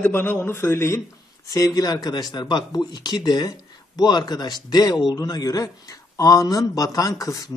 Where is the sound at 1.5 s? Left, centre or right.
Left.